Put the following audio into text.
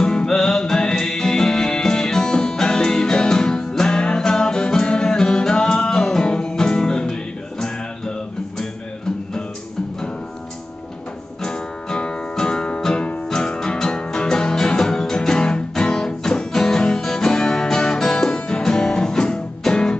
Mermaid, and leave your land-loving women alone, and leave your land-loving women alone.